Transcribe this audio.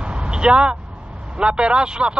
Για να περάσουν αυτά.